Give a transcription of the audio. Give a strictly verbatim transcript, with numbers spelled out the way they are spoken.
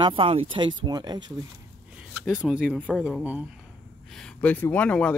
I finally taste one. Actually, this one's even further along. But if you're wondering why